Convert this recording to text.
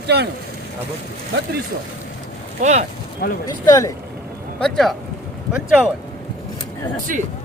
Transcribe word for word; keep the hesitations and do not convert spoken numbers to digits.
પંચાણું, બત્રીસો પાંચ, પિસ્તાલીસ, પચાસ, પંચાવન, એંસી.